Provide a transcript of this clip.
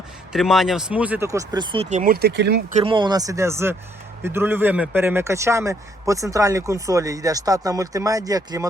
Тримання в смузі також присутнє. Мультикермо у нас іде з підрульовими перемикачами. По центральній консолі йде штатна мультимедіа, клімат.